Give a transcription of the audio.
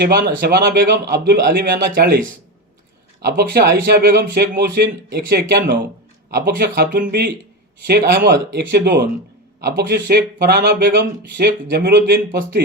शबाना बेगम अब्दुल अलीम यांना 40, अपक्ष आयशा बेगम शेख मोहसिन 191, अपक्ष खातूनबी शेख अहमद 102, अपक्ष शेख फरहाना बेगम शेख जमीरुद्दीन 35.